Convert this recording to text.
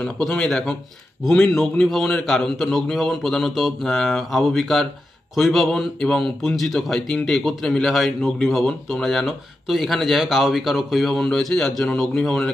প্রথমেই দেখো ভূমির নগ্নিভবনের কারণ। তো নগ্নিভবন প্রধানত আববিকার, ক্ষয়ীভবন এবং পুঞ্জিত ক্ষয়, তিনটে একত্রে মিলে হয় নগ্নিভবন, তোমরা জানো। তো এখানে যাই হোক আববিকার ও ক্ষয়ীভবন রয়েছে, যার জন্য নগ্নিভবনের।